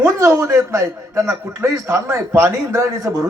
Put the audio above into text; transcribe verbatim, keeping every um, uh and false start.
मुंज होऊ देत नाहीत. त्यांना कुठलंही स्थान नाही. पाणी इंद्रायणीचं भरून.